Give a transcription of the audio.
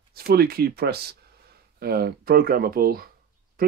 It's fully key press programmable.